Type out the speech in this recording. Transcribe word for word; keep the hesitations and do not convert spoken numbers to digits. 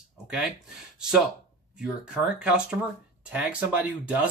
Okay? So if you're a current customer, tag somebody who doesn't.